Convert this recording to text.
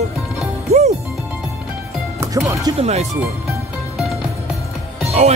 Woo! Come on, keep the nice one. Oh,